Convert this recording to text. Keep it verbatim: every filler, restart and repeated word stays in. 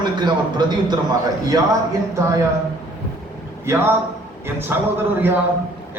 அவர்களுக்கு அவர் பிரதியுத்தரமாக, யார் என் தாயார், யார் என் சகோதரர் யார்?